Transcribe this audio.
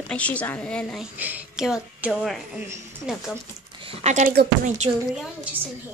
My shoes on and then I go out the door and no go. I gotta go put my jewelry on, which is in here.